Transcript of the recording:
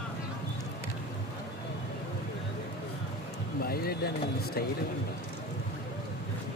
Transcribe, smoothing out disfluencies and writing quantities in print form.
బాయి రెడ్డి అని స్టైల్.